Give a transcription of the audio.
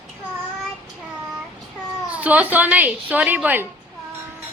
સો સો નહીં, સોરી બોલ.